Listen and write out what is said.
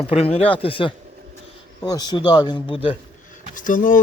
Примірятися. Ось сюди він буде встановлений.